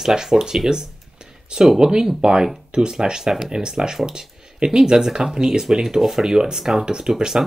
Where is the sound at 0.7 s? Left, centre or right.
Centre.